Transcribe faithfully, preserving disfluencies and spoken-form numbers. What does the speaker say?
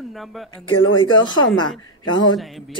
给了我一个号码，然后。